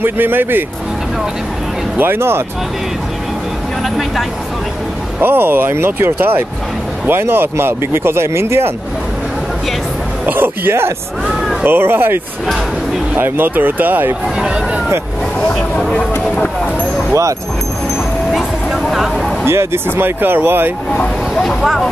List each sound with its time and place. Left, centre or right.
0.0 s speech: right
2.0 s speech: right
5.2 s speech: right
10.2 s speech: right
15.4 s speech: centre
17.1 s speech: right
18.3 s a sound: centre
19.4 s speech: right